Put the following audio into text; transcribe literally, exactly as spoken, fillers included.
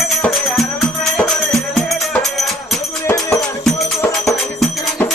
కొడుకులేమి.